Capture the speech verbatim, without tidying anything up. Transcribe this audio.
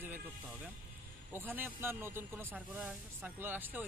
বের করতে হবে। ওখানে আপনার নতুন কোনো সার্কুলার সার্কুলার আসলে ওই।